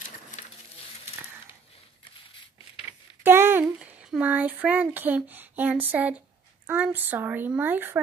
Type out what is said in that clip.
Then my friend came and said, "I'm sorry, my friend."